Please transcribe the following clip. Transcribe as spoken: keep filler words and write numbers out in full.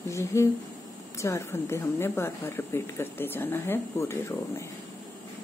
यही चार फंदे हमने बार बार रिपीट करते जाना है पूरे रो में।